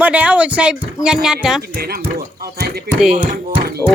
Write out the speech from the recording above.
บ่ได้เอาใส่ยัดๆ นะ กินได้นำโลด เอาไทยแต่เป็น ติ หัวมันบ่อันนี้ โอ